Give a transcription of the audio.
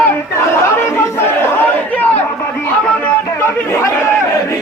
আমাদের।